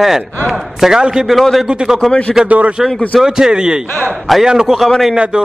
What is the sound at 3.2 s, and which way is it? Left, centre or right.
A man's voice, centre.